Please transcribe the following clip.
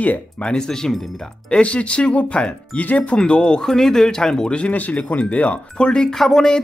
에 많이 쓰시면 됩니다. LC798, 이 제품도 흔히들 잘 모르시는 실리콘인데요. 폴리카보네이트